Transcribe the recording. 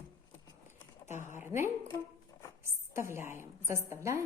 Та гарненько вставляємо, заставляємо.